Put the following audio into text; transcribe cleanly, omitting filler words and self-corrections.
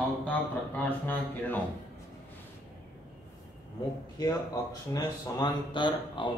આવતા પ્રકાશના કિરણો મુખ્ય અક્ષને સમાંતર.